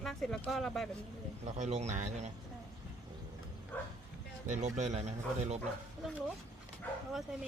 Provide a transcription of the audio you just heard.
ลากเสร็จแล้วก็ระบายแบบนี้เลย เราค่อยลงหนาใช่ไหม ใช่ ได้ลบได้อะไรไหมไม่ค่อยได้ลบหรอก ไม่ต้องลบเพราะว่าใช้เม